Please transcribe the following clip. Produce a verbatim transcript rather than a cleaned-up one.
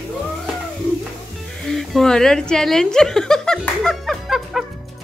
Horror challenge.